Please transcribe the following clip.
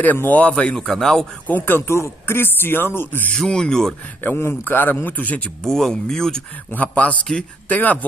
Nova aí no canal com o cantor Cristiano Júnior. É um cara muito gente boa, humilde, um rapaz que tem a